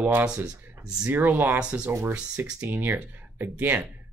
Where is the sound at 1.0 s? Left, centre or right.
Right.